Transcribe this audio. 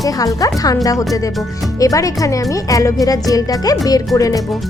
হালকা ঠান্ডা হতে দেব। এবার এখানে আমি অ্যালোভেরা জেলটাকে বের করে নেব।